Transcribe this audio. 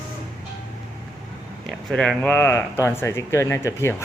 เนี่ยแสดงว่าตอนใส่สติ๊กเกอร์น่าจะเพียว